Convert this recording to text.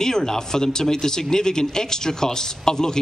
Near enough for them to meet the significant extra costs of looking.